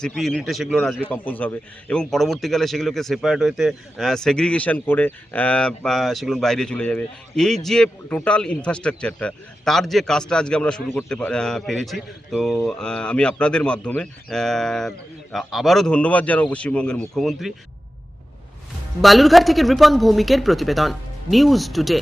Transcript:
CP ইউনিটে সেগুলো আসবে, কম্পোজ হবে এবং পরবর্তীকালে সেগুলোকে সেপারেট ওয়েতে সেগ্রিগেশন করে সেগুলো বাইরে চলে যাবে। এই যে টোটাল ইনফ্রাস্ট্রাকচারটা, তার যে কাজটা আজকে আমরা শুরু করতে পেরেছি, তো আমি আপনাদের মাধ্যমে আবারও ধন্যবাদ জানাবো পশ্চিমবঙ্গের মুখ্যমন্ত্রী। বালুরঘাট থেকে রিপন ভৌমিকের প্রতিবেদন, নিউজ টুডে।